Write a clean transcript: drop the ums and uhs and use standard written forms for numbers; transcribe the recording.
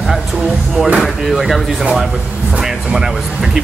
Tool more than I do. Like I was using Alive from Ansem when I was the keyboard.